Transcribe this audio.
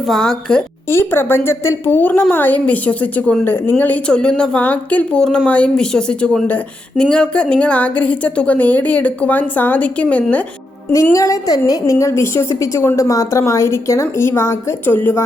വാക്ക് ഈ പ്രപഞ്ചത്തിൽ പൂർണ്ണമായും വിശ്വസിച്ചുകൊണ്ട്, നിങ്ങൾ ഈ ചൊല്ലുന്ന വാക്കിൽ പൂർണ്ണമായും വിശ്വസിച്ചുകൊണ്ട് നിങ്ങൾക്ക് നിങ്ങൾ ആഗ്രഹിച്ച തുക നേടിയെടുക്കുവാൻ സാധിക്കുമെന്ന് നിങ്ങളെ തന്നെ നിങ്ങൾ വിശ്വസിപ്പിച്ചുകൊണ്ട് മാത്രമായിരിക്കണം ഈ വാക്ക് ചൊല്ലുവാൻ.